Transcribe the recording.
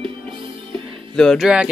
The dragon.